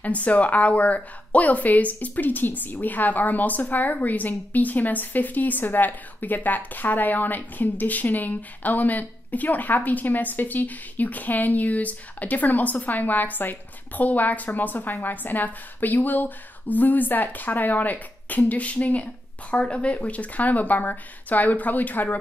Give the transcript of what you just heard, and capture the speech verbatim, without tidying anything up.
And so our oil phase is pretty teensy. We have our emulsifier. We're using B T M S fifty so that we get that cationic conditioning element. If you don't have B T M S fifty, you can use a different emulsifying wax like Polawax or Emulsifying Wax N F, but you will lose that cationic conditioning part of it, which is kind of a bummer. So I would probably try to